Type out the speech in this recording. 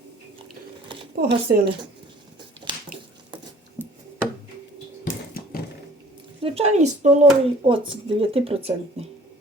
Погасили. Звичайний столовий оцет 9%.